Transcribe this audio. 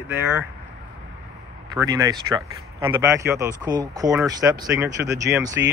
There. Pretty nice truck. On the back, you got those cool corner step signature, the GMC.